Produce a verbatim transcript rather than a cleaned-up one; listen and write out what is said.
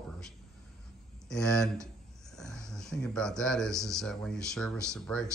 And the thing about that is, is that when you service the brakes,